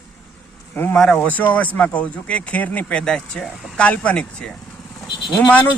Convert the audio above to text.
હું મારા હોશો અવશમાં કહું છું કે એ ખેરની પેદાશ છે, કાલ્પનિક છે. હું માનું.